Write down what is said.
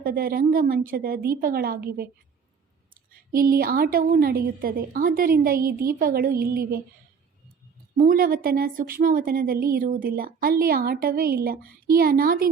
ರಂಗಮಂಚದ ದೀಪಗಳಾಗಿವೆ. ಇಲ್ಲಿ ಆಟವೂ ನಡೆಯುತ್ತದೆ. ಆದ್ದರಿಂದ ಈ ದೀಪಗಳು ಇಲ್ಲಿವೆ. ಮೂಲವತನ ಸೂಕ್ಷ್ಮವತನದಲ್ಲಿ ಇರುವುದಿಲ್ಲ. ಅಲ್ಲಿ ಆಟವೇ ಇಲ್ಲ. ಈ ಅನಾದಿ.